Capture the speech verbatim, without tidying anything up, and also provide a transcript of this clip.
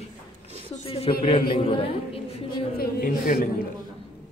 Superior lingular, inferior lingular.